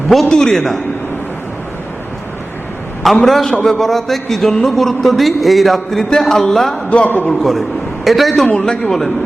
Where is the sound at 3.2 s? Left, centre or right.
Centre.